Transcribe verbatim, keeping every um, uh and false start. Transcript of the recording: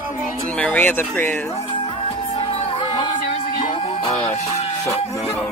Maria the Prius. What was yours again? Uh, so, no, no.